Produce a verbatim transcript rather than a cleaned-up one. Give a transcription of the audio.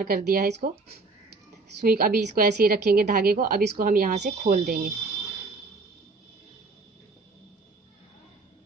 कर दिया है इसको। सुई अभी इसको ऐसे ही रखेंगे धागे को। अब इसको हम यहाँ से खोल देंगे।